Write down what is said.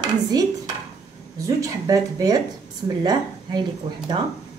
نزيد زوج حبات بيض، بسم الله، هاي لك وحده.